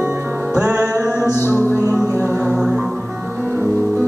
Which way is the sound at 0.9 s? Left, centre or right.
Left.